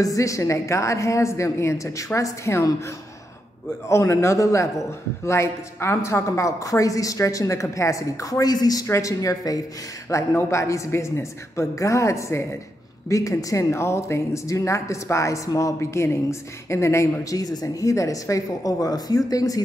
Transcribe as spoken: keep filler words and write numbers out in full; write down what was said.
Position that God has them in to trust him on another level. Like I'm talking about crazy stretching the capacity, crazy stretching your faith like nobody's business. But God said, be content in all things. Do not despise small beginnings in the name of Jesus. And he that is faithful over a few things, he